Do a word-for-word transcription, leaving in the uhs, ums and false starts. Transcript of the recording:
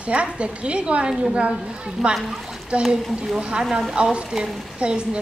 Entfernt. Der Gregor, ein junger Mann, da hinten die Johanna und auf dem Felsen.